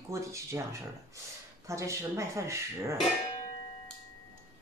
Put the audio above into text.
锅底是这样式的，它这是麦饭石。